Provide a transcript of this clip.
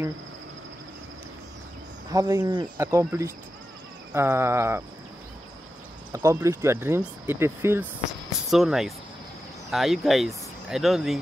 Having accomplished your dreams, it feels so nice. You guys, I don't think.